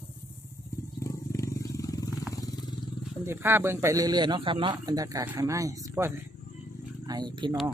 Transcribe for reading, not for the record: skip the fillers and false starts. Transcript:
ผมจะพาเบิ่งไปเรื่อยๆเนาะครับเนาะบรรยากาศข้างในเพื่อ ให้พี่น้อง